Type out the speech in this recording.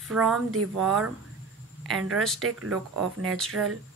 From the warm and rustic look of natural